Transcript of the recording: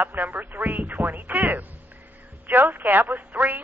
Number 322. Joe's cab was 3.